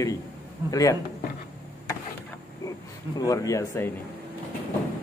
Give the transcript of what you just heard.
Lihat. Luar biasa ini.